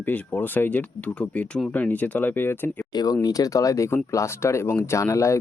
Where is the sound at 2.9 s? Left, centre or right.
Left.